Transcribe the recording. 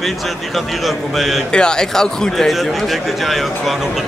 Vincent die gaat hier ook wel mee eten. Ja, ik ga ook goed eten, jongens. Ik denk dat jij ook gewoon op de